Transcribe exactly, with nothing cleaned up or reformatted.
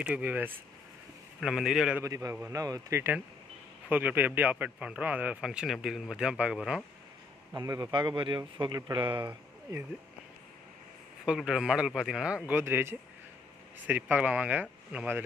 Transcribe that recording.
YouTube viewers, இப்போ நம்ம இந்த வீடியோவில் எதை பற்றி பார்க்க போகிறோம்னா, ஒரு three ten four லிஃப்ட்டை எப்படி ஆப்ரேட் பண்ணுறோம், அதோட ஃபங்க்ஷன் எப்படி இருக்குன்னு பற்றி தான் பார்க்க போகிறோம். நம்ம இப்போ பார்க்க போகிற ஃபோர் லிஃப்ட்டோட இது ஃபோர் லிஃப்ட்டோட மாடல் பார்த்தீங்கன்னா கோத்ரேஜ். சரி, பார்க்கலாம் வாங்க. நம்ம அதில்.